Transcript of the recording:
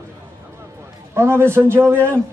Panowie sędziowie.